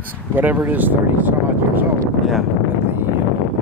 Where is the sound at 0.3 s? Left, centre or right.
Right.